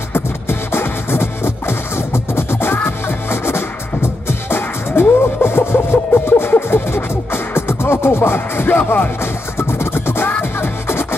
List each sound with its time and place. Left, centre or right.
0.1 s music: left
9.2 s music: left